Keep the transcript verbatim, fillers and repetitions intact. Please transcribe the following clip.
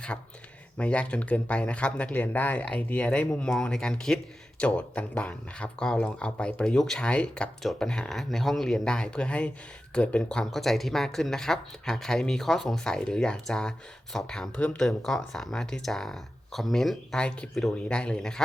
ครับ ไม่ยากจนเกินไปนะครับ นักเรียนได้ไอเดียได้มุมมองในการคิดโจทย์ต่างๆนะครับ ก็ลองเอาไปประยุกต์ใช้กับโจทย์ปัญหาในห้องเรียนได้ เพื่อให้เกิดเป็นความเข้าใจที่มากขึ้นนะครับ หากใครมีข้อสงสัยหรืออยากจะสอบถามเพิ่มเติมก็สามารถที่จะคอมเมนต์ใต้คลิปวิดีโอนี้ได้เลยนะครับ